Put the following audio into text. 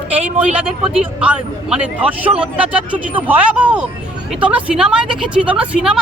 এই মহিলাদের প্রতি মানে ধর্ষণ অত্যাচার চলছে তো ভয়াবহ। এ তো আমরা সিনেমায় দেখেছি, তো আমরা সিনেমা।